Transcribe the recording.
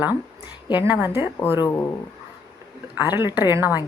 எண்ணெய் வந்து ஒரு அரை லிட்டர் எண்ணெய் வாங்கி.